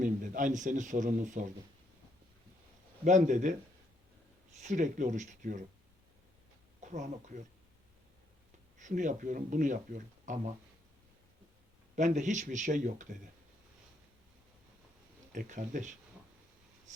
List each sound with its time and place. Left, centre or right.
0.0 s speech: right
3.0 s speech: right
4.6 s speech: right
6.8 s speech: right
8.8 s speech: right
11.9 s speech: right
15.3 s speech: right